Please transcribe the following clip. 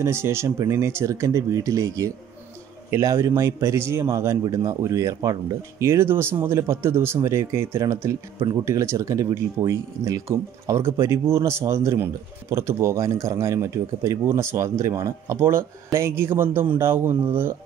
ശേഷം പെണ്ണിനെ ചെറുക്കന്റെ വീട്ടിലേക്ക് എല്ലാവരുമായി പരിചയമാകാൻ വിടുന്ന ഒരു ഏർപ്പാടുണ്ട്. 7 ദിവസം മുതൽ 10 ദിവസം വരെയൊക്കെ ഇത്തരണത്തിൽ പെൺകുട്ടികളെ ചെറുക്കന്റെ വീട്ടിൽ പോയി നിൽക്കും. അവർക്ക് പരിപൂർണ സ്വാതന്ത്ര്യമുണ്ട്. പുറത്തു പോകാനും കറങ്ങാനും മറ്റുമൊക്കെ പരിപൂർണ സ്വാതന്ത്ര്യമാണ്. അപ്പോൾ ലൈംഗിക ബന്ധം ഉണ്ടാകുന്നത്.